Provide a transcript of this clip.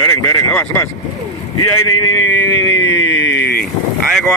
Bereng, bereng, awas, awas. Iya, ini. Ayo.